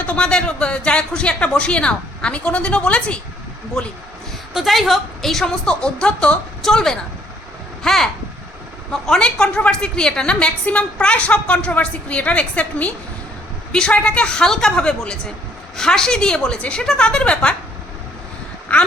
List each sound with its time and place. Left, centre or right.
0.0 s a woman's voice: centre
18.7 s speech: centre